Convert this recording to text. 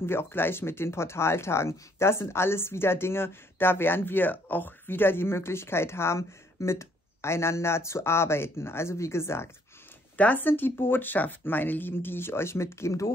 Wir auch gleich mit den Portaltagen. Das sind alles wieder Dinge, da werden wir auch wieder die Möglichkeit haben, miteinander zu arbeiten. Also wie gesagt, das sind die Botschaften, meine Lieben, die ich euch mitgeben.